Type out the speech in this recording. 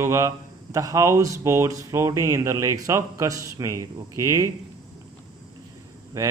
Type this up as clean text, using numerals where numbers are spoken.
Yoga, the house boats floating in the lakes of Kashmir. Okay.